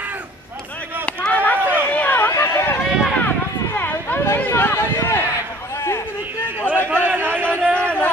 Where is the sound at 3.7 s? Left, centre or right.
Left.